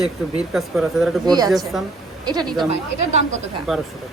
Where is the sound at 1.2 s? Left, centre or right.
Centre.